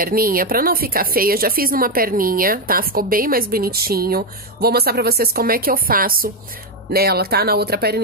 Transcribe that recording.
Perninha, pra não ficar feia, eu já fiz numa perninha, tá? Ficou bem mais bonitinho. Vou mostrar pra vocês como é que eu faço nela, tá? Na outra perninha.